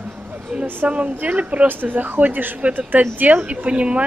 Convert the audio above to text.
На самом деле просто заходишь в этот отдел и понимаешь,